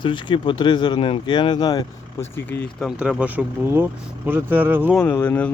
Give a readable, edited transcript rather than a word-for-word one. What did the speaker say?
Стрючки по три зернинки. Я не знаю, по скільки їх там треба, щоб було. Може, це реглон, але не знаю.